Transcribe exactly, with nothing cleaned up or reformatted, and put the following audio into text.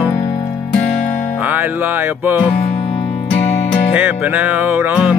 I lie above, camping out on